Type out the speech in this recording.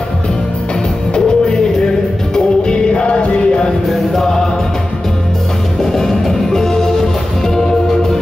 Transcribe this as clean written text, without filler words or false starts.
우리는 포기하지 않는다.